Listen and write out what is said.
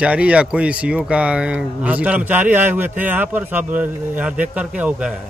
कर्मचारी या कोई सीओ का कर्मचारी आए हुए थे यहाँ पर, सब यहाँ देख करके हो गए हैं।